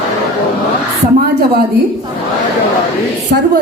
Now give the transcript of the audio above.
ಸಮಾಜವಾದಿ, ಸರ್ವ.